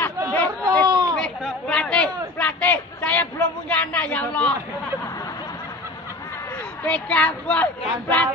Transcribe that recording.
Pelatih, pelatih, saya belum punya anak ya Allah. Mega Boy, pelatih.